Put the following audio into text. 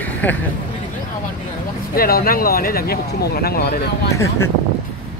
เนี่ยเรานั่งรอเนี่ยอย่างนี้6 ชั่วโมงเรานั่งรอได้เลย